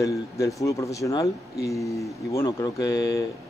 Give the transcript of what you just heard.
Del fútbol profesional y bueno, creo que